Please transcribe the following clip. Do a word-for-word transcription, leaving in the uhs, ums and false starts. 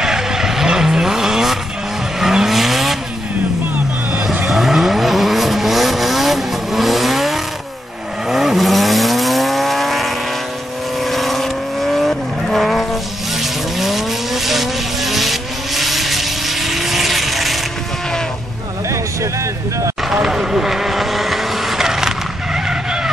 Excelent!